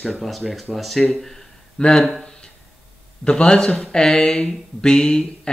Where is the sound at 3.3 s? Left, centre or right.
Centre.